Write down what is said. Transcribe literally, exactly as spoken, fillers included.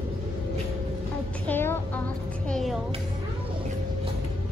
A Tale of Tales.